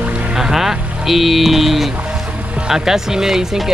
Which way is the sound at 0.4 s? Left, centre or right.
Centre.